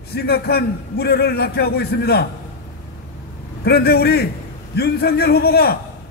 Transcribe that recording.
심각한 우려를 낳게 하고 있습니다. 그런데 우리 윤석열 후보가